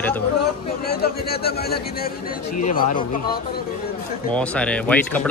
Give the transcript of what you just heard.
चीजें बाहर हो गई। बहुत सारे वाइट कपड़ा।